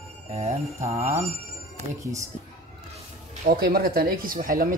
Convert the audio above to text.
Tan x. Okay, marka tan x waxay la mid.